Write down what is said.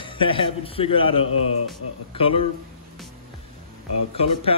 I haven't figured out a color palette.